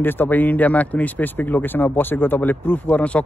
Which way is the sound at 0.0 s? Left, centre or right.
Left.